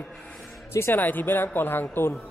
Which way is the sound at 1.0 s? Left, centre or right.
Left.